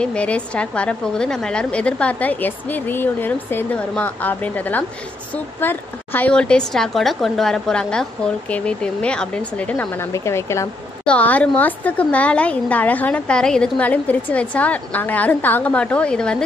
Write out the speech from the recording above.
Marriage track வரப்போகுது. நம்ம எல்லாரும் எதிர்பார்த்த எஸ்வி ரீயூனியனும் சேர்ந்து வருமா அப்படின்றதெல்லாம் super high voltage ட்ராக்கோட கொண்டு வர போகிறாங்க ஹோல் கேவி டீமே அப்படின்னு சொல்லிட்டு நம்ம நம்பிக்கை வைக்கலாம். ஸோ 6 மாதத்துக்கு மேலே இந்த அழகான பேரை இதுக்கு மேலேயும் பிரித்து வச்சா நாங்கள் யாரும் தாங்க மாட்டோம். இது வந்து